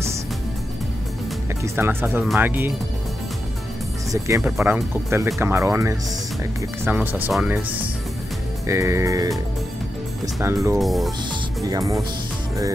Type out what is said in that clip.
Aquí están las salsas Maggi. Si se quieren preparar un cóctel de camarones, aquí están los sazones. Están los, digamos,